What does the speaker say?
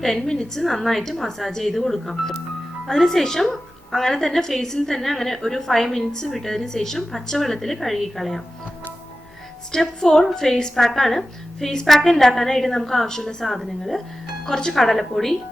10 minutes നന്നായിട്ട് massage ചെയ്ത് കൊടുക്കാം. അതിനുശേഷം അങ്ങനെ തന്നെ ഫേസിൽ തന്നെ അങ്ങനെ ഒരു 5 മിനിറ്റ്സ് വിട്ടതിന് ശേഷം പച്ചവെള്ളത്തിൽ കഴുകിക്കളയാം. സ്റ്റെപ്പ് 4 ഫേസ് പാക്കാണ്. ഫേസ് പാക്ക് ഉണ്ടാക്കാനായിട്ട് നമുക്ക് ആവശ്യമുള്ള സാധനങ്ങൾ കുറച്ച് കടലപ്പൊടി,